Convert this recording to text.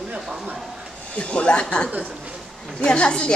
没有饱满？有啦，因为它是。